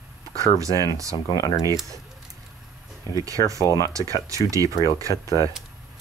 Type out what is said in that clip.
Curves in, so I'm going underneath. And be careful not to cut too deep or you'll cut the